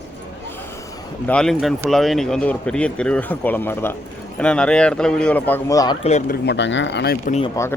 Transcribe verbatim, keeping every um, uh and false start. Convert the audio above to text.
Darlington ஃபுல்லாகவே இன்றைக்கி வந்து ஒரு பெரிய திருவிழா கோலம் மாதிரி தான். ஏன்னா நிறைய இடத்துல வீடியோவில் பார்க்கும்போது ஆட்களே இருந்திருக்க மாட்டாங்க. ஆனால் இப்போ நீங்கள் பார்க்குற.